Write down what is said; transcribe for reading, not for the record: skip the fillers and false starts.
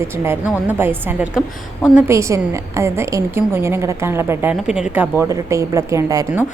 ചെയ്തിട്ടുണ്ടായിരുന്നു. ഒന്ന് ബൈസ്റ്റാൻഡർക്കും ഒന്ന് പേഷ്യൻറ്റിന്, അതായത് എനിക്കും കുഞ്ഞിനും കിടക്കാനുള്ള ബെഡാണ്. പിന്നെ ഒരു കബോർഡ്, ഒരു ടേബിളൊക്കെ ഉണ്ടായിരുന്നു.